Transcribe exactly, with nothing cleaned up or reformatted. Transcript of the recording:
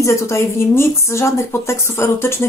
Widzę tutaj w nim nic, żadnych podtekstów erotycznych.